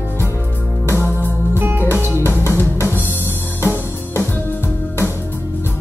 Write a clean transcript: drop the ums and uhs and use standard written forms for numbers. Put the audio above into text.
While I look at you.